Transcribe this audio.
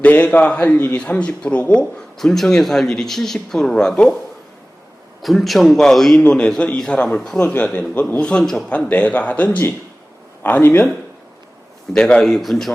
내가 할 일이 30%고 군청에서 할 일이 70%라도 군청과 의논해서 이 사람을 풀어줘야 되는 건 우선 접한 내가 하든지 아니면 내가 이 군청.